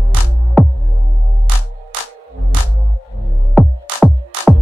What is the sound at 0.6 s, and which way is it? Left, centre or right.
Music, centre.